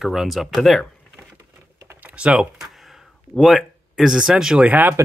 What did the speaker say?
Runs up to there. So what is essentially happening